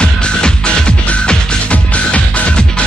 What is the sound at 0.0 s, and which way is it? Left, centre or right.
Music, left.